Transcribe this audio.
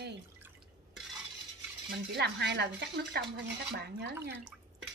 Mình chỉ làm hai lần chắc nước trong thôi nha các bạn, nhớ nha.